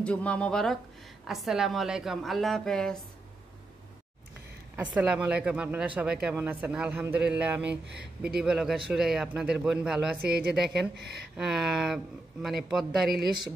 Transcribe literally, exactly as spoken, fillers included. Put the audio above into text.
জুম্মা মোবারক। আসসালামু আলাইকুম, আল্লাহ হাফেজ। আসসালামু আলাইকুম, আপনারা সবাই কেমন আছেন? আলহামদুলিল্লাহ, আমি বিডি ব্লগার সুরাই আপনাদের বোন ভালো আছি। এই যে দেখেন, মানে পদ্মার ইলিশ।